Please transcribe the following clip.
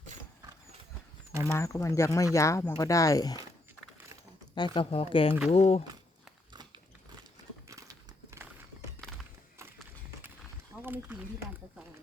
หน่อไม้ก็มันยังไม่ยาวมันก็ได้ ก็พอแกงอยู่ เขาก็ไม่กินที่บ้านประสง